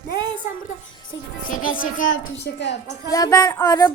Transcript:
Ne sen burada 8'de Şaka şaka yaptım, şaka yaptım. Ya ben ara.